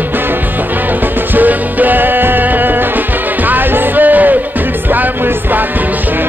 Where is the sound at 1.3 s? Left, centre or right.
Right.